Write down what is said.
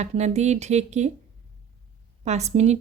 ঢাকনা দিয়ে ঢেকে 5 মিনিট।